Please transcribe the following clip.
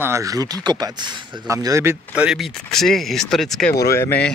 Na žlutý kopec. A měly by tady být tři historické vodojemy.